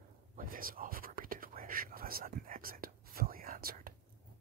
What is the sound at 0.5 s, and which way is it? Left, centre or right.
Whispering, right.